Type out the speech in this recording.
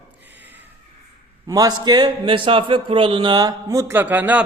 Maske, mesafe kuralına mutlaka ne